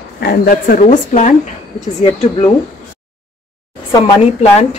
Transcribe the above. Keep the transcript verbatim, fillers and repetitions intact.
And that's a rose plant which is yet to bloom. Some money plant.